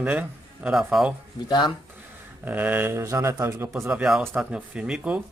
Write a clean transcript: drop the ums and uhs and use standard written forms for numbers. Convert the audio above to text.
Rafał. Witam. Żaneta już go pozdrawiała ostatnio w filmiku.